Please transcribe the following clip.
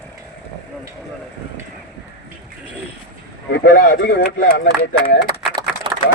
இப்போதான் அதிக ஓட்டுல அண்ணன் ஜெயிச்சாங்க.